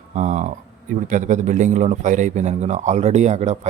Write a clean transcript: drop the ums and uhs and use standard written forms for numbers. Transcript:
ఇప్పుడు పెద్ద పెద్ద బిల్డింగ్లో ఫైర్ అయిపోయింది అనుకున్నా, ఆల్రెడీ అక్కడ.